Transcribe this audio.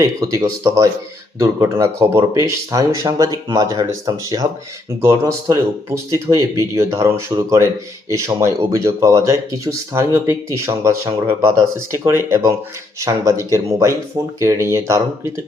ক্ষতিগ্রস্ত হয়। দুর্ঘটনা খবর পেয়ে স্থানীয় সাংবাদিক মাজহারুল ইসলাম শিহাব ঘটনাস্থলে উপস্থিত হয়ে ভিডিও ধারণ শুরু করেন। এ সময় অভিযোগ পাওয়া যায়, কিছু স্থানীয় ব্যক্তি সংবাদ সংগ্রহে বাধা সৃষ্টি করে এবং সাংবাদিকের মোবাইল ফোন কেড়ে নিয়ে ধারণকৃত।